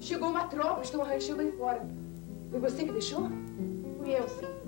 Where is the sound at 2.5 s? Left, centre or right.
Centre.